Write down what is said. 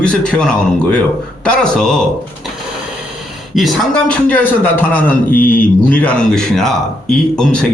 여기서 튀어나오는 거예요. 따라서 이 상감청자에서 나타나는 이 문이라는 것이나 이 음색.